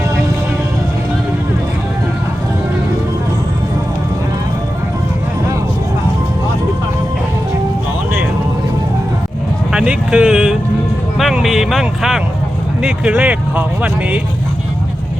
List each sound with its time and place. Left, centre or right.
9.7 s vehicle: centre
11.2 s speech: centre
12.8 s speech: centre